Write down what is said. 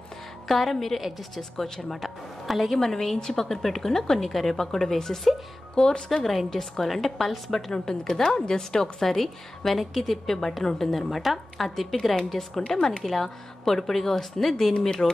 కారం మీరు అడ్జస్ట్ చేసుకోవచ్చు అనమాట. అలాగే మనం వేయించి పక్కన పెట్టుకున్న కొన్ని కరివేపాకు కూడా వేసేసి కోర్స్గా గ్రైండ్ చేసుకోవాలి. అంటే పల్స్ బటన్ ఉంటుంది కదా, జస్ట్ ఒకసారి వెనక్కి తిప్పే బటన్ ఉంటుందన్నమాట. ఆ తిప్పి గ్రైండ్ చేసుకుంటే మనకి ఇలా పొడి పొడిగా వస్తుంది. దీన్ని మీరు